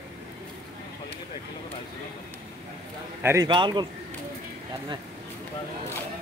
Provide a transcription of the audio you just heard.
হেৰি পাগল গ'ল, ইয়াত নাই।